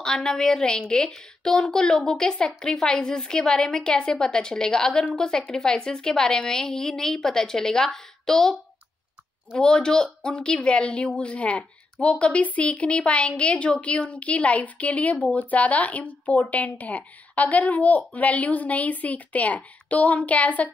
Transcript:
Unaware रहेंगे तो उनको लोगों के सेक्रीफाइसेस के बारे में कैसे पता चलेगा? अगर उनको सेक्रीफाइसेस के बारे में ही नहीं पता चलेगा तो वो जो उनकी वैल्यूज़ हैं वो कभी सीख नहीं पाएंगे, जो कि उनकी लाइफ के लिए बहुत ज़्यादा इम्पोर्टेंट है। अगर वो वैल्यूज़ नहीं सीखते हैं तो हम कह सकते